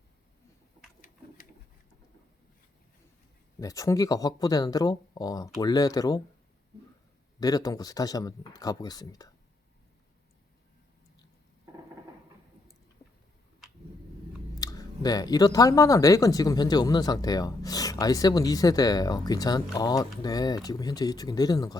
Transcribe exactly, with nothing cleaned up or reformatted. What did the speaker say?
네, 총기가 확보되는 대로 어, 원래대로 내렸던 곳에 다시 한번 가보겠습니다. 네, 이렇다 할 만한 렉은 지금 현재 없는 상태예요. 아이 세븐 이 세대 어, 괜찮, 아, 네, 지금 현재 이쪽에 내렸는 것